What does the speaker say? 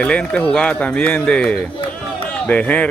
Excelente jugada también de Henry.